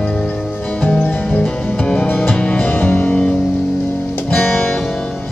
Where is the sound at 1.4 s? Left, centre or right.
Centre.